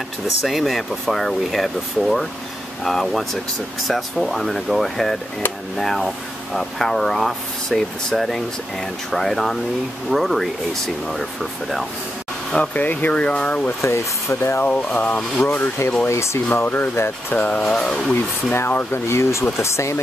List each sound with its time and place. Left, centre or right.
0.5 s speech: centre
12.5 s speech: left
13.7 s speech: left
14.7 s speech: left
15.4 s speech: left
16.1 s speech: left
16.6 s speech: left
17.3 s speech: left
17.6 s speech: centre
18.5 s speech: left
19.0 s speech: left